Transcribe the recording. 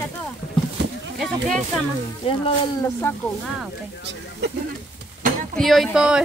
¿Eso qué es, cama? Es lo del saco. Ah, ok. Tío, y todo.